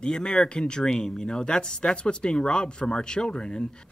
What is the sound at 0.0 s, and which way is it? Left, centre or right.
Speech, left.